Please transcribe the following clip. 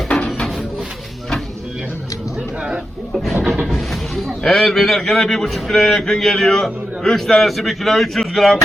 Evet beyler, gene 1,5 kiloya yakın geliyor. 3 tanesi 1 kilo 300 gram.